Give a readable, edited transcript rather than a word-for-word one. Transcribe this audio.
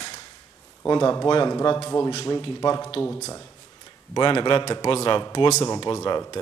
Onda Bojan, brat, voliš Linkin Park, to car. Bojane, brate, pozdrav, poseban pozdrav.